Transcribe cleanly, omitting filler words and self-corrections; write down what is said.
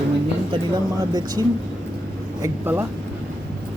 Yung kanilang mga betsin. Egg pala.